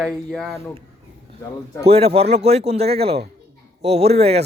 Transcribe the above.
কই এটা ফরলো কই, কোন জায়গায় গেল? ও ওপরই রয়ে গেছে।